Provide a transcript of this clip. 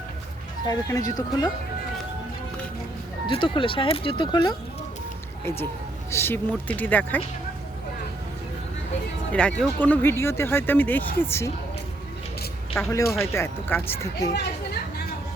সাহেব এখানে জুতো খোলো, জুতো খোলো সাহেব, জুতো খোলো। এই যে শিব মূর্তিটি দেখাই। এর আগেও কোনো ভিডিওতে হয়তো আমি দেখিয়েছি, তাহলেও হয়তো এত কাছ থেকে।